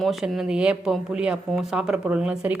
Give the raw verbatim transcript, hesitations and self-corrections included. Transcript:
Motion, இந்த ஏப்பம், புளியாப்பம், சாப்பிட்ற பொருளுங்களாம் சரி.